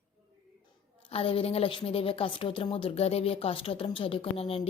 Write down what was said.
అదేవిధంగా లక్ష్మీదేవి యొక్క అష్టోత్తరము, దుర్గాదేవి యొక్క అష్టోత్తరం చదువుకున్నానండి.